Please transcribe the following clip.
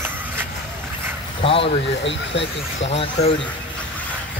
Tolliver, you're 8 seconds behind Cody.